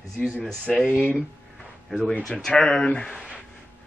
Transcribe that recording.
Is using the same, here's a Wing Chun turn.